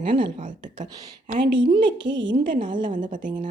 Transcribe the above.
நல்வாழ்த்துக்கள். அண்ட் இன்றைக்கி இந்த நாளில் வந்து பார்த்திங்கன்னா